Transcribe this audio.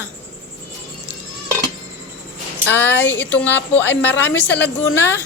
Ay, ito nga po ay marami sa Laguna.